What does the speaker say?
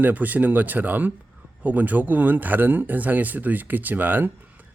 보시는 것처럼 혹은 조금은 다른 현상일 수도 있겠지만.